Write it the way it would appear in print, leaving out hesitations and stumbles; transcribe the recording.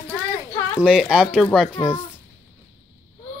Late after breakfast.